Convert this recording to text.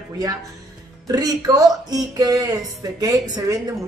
Maracuyá rico y que se vende muchísimo.